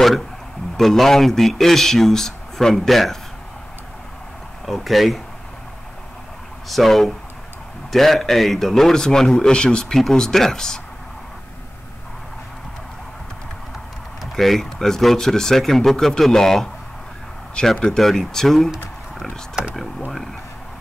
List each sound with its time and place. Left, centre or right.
0.7 s speech: centre
4.6 s speech: centre
6.7 s speech: centre
14.2 s speech: centre
17.9 s speech: centre